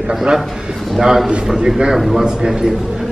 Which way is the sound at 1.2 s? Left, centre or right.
Right.